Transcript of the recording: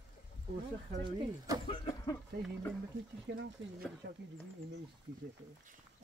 اوسه خروی. سی هیمن بکی چیش کنم، سی هیمن چاکی دیگه، هیمن چیزه.